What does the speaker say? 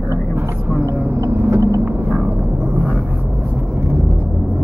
It was one of those. I don't know.